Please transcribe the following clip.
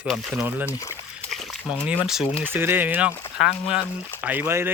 ท่วมถนนแล้วนี่ หม่องนี้มันสูงซื่อเด้พี่น้อง ทางเมือมันไปบ่ได้เลย